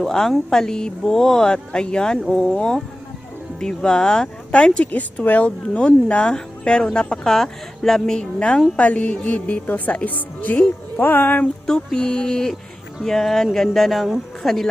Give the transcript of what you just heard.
Ang palibot. Ayan, oh. Diba? Time check is 12 noon na, pero napakalamig ng paligid dito sa SJ Farm Tupi. Yan, ganda ng kanila.